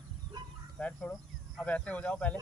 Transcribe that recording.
पैर छोड़ो, अब ऐसे हो जाओ पहले।